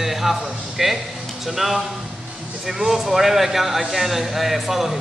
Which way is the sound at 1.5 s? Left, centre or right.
Centre.